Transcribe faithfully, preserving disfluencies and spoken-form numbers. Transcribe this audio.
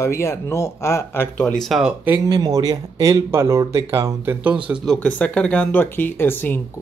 Todavía no ha actualizado en memoria el valor de count. Entonces lo que está cargando aquí es cinco.